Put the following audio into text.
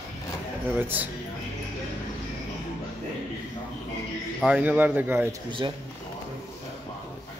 Evet. Aynalar da gayet güzel.